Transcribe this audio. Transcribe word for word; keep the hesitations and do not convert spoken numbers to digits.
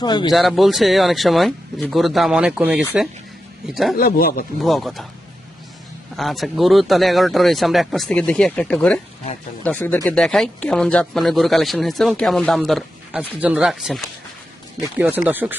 যারা বলছে অনেক সময় যে গরুর দাম অনেক কমে গেছে, এটা এগুলো ভুয়া কথা। ভুয়া কথা। আচ্ছা, গরু তাহলে এগারোটা রয়েছে, আমরা এক পাশ থেকে দেখি একটা একটা করে হ্যাঁ, চলো। দর্শকদেরকে দেখাই কেমন জাত মানে গরু কালেকশন হয়েছে এবং কেমন দাম দর আজকের জন্য রাখছেন। দেখতে পাচ্ছেন দর্শক।